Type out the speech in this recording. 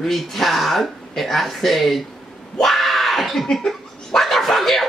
Retard. And I said, what? What the fuck you